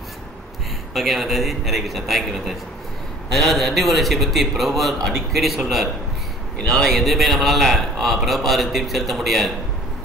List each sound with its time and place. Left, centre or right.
0.9 s a man's voice: centre